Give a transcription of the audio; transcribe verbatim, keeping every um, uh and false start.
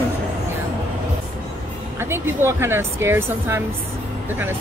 Yeah. I think people are kind of scared sometimes. They're kind of